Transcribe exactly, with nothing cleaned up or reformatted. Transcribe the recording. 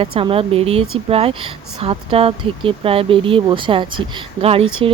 আমরা বেরিয়েছি প্রায় সাতটা থেকে, প্রায় বেরিয়ে বসে আছি। গাড়ি ছেড়ে।